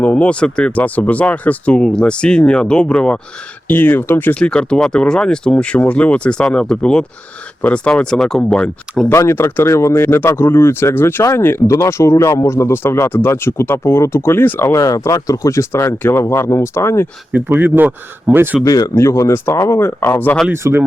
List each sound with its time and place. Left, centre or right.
0.0 s speech: centre
3.7 s speech: left
4.4 s speech: centre
9.1 s speech: left
14.8 s speech: left
17.3 s speech: right
18.6 s speech: left
18.9 s speech: left
20.5 s speech: right